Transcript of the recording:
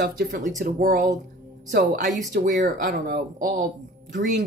Differently to the world. So I used to wear, I don't know, all green.